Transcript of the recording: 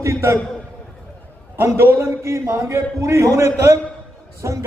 तक, आंदोलन की मांगे पूरी होने तक।